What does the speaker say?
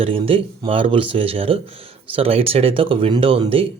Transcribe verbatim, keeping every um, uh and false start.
జరిగింది. మార్బుల్స్ వేశారు. So right side అయితే ఒక విండో ఉంది.